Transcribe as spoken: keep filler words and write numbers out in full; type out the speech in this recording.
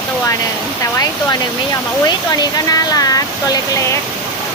ตัวหนึ่งแต่ว่าอีกตัวหนึ่งไม่ยอมมา อุ้ยตัวนี้ก็น่ารักตัวเล็กๆ